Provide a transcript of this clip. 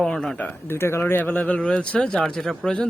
ওড়নাটা দুইটা কালারই অ্যাভেলেবেল রয়েছে, যার যেটা প্রয়োজন।